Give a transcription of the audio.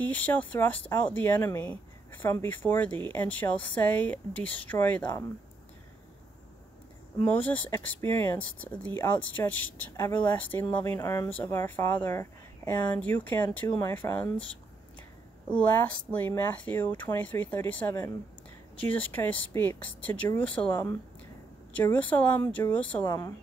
He shall thrust out the enemy from before thee, and shall say, Destroy them. Moses experienced the outstretched, everlasting, loving arms of our Father, and you can too, my friends. Lastly, Matthew 23:37, Jesus Christ speaks to Jerusalem, Jerusalem, Jerusalem,